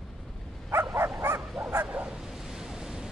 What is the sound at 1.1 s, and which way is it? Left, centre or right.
Bow-wow, right.